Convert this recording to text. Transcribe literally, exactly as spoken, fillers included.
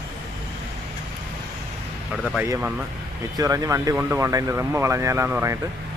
അവിടുത്തെ പയ്യൻ വന്ന് മിച്ചു പറഞ്ഞ് വണ്ടി കൊണ്ടുപോകണ്ട, അതിന്റെ റിമ്മ് വളഞ്ഞാലാന്ന് പറഞ്ഞിട്ട്.